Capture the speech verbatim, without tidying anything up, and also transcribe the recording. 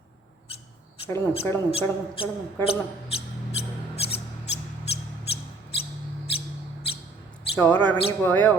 കിടന്നു കിടന്നു കിടന്നു കിടന്നു കിടന്നു. ചോറിറങ്ങി പോയോ?